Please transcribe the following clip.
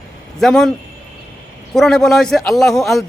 যেমন কোরআনে বলা হয়েছে আল্লাহ আল।